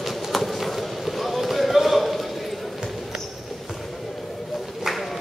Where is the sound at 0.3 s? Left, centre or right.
Centre.